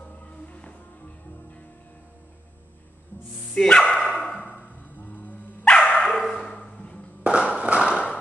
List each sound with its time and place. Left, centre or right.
0.2 s music: left
3.5 s speech: centre
4.0 s dog: centre
4.4 s dog: left
5.7 s dog: left
5.9 s dog: centre
6.4 s a sound: centre
7.2 s a sound: centre